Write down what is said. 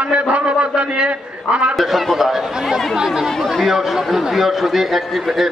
ধন্যবাদ জানিয়ে আমার সম্প্রদায় প্রিয় সুদী একটি।